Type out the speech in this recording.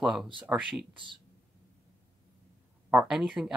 Clothes, our sheets, or anything.